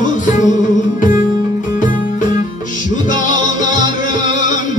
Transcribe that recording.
Olsun. Şu dağların.